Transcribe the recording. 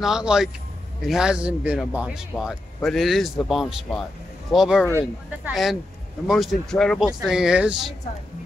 Not like it hasn't been a bonk spot, but it is the bonk spot. Club Arin. And the most incredible thing is,